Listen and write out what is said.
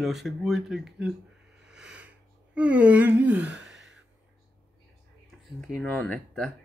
Menossa kuitenkin. On, että.